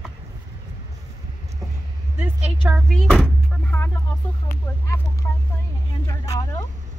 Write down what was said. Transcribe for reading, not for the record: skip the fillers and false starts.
This HRV from Honda also comes with Apple CarPlay and Android Auto.